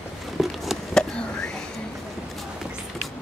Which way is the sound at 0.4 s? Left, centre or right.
Centre.